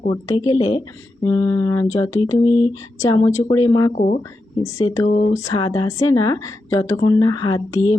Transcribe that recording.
করতে গেলে যতই তুমি চামচে করে মাখো, সে তো স্বাদ আসে না যতক্ষণ না হাত দিয়ে।